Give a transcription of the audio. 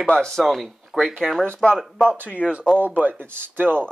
By Sony. Great camera. It's about 2 years old, but it's still